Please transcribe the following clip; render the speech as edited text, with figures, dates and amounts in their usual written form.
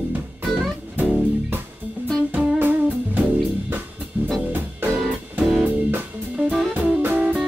(no speech)